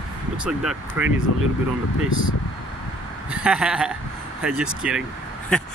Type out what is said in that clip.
Looks like that crane is a little bit on the pace. Just kidding.